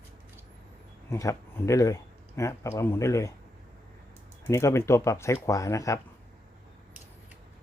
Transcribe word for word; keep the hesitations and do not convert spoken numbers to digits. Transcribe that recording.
นะครับหมุนได้เลยนะปรับการหมุนได้เลย อันนี้ก็เป็นตัวปรับซ้ายขวานะครับ